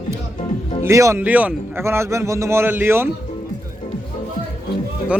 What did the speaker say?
Leone, Leone এখন আসবেন বন্ধু মহলের লিওন।